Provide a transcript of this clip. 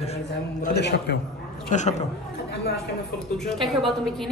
Cadê chapéu? Só chapéu. Quer que eu bote um biquíni?